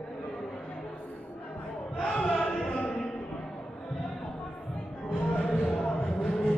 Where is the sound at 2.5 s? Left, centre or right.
Centre.